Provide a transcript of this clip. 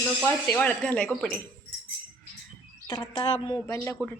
नको वाटते वाळत घालाय कपडे. तर आता मोबाईलला कुठं.